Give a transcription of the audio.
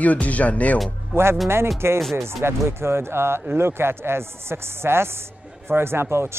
Rio de Janeiro. We have many cases that we could look at as success. For example,